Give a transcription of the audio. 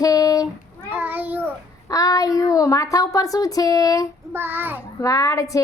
છે? આયુ. માથા ઉપર શું છે? વાળ છે.